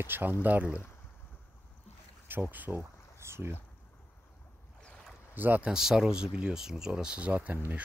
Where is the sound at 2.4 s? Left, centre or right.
Right.